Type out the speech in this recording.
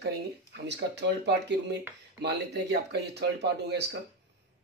करेंगे। हम इसका थर्ड पार्ट के रूप में मान लेते हैं कि आपका ये थर्ड पार्ट हो गया इसका।